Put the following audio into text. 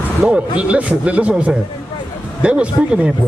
No, listen what I'm saying. They were speaking Hebrew.